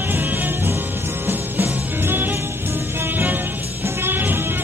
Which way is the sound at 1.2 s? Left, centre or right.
Right.